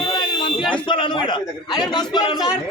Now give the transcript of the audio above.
Principal అను ఈడ. ఆయన పంపించండి సార్.